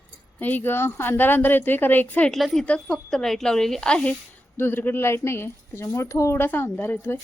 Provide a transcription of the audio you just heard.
नाही ग, अंधार अंधार येतोय, कारण एक साईडलाच इथंच फक्त लाईट लावलेली आहे, दुसरीकडे लाईट नाही आहे, त्याच्यामुळे थोडासा अंधार येतोय.